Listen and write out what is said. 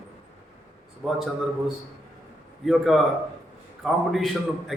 సుభాష్ చంద్రబోస్ ఈ యొక్క కాంపిటీషన్.